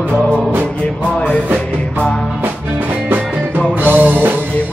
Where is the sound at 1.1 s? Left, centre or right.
Centre.